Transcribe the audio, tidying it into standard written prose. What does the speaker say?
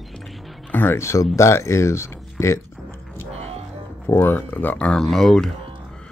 Alright, so that is it for the arm mode.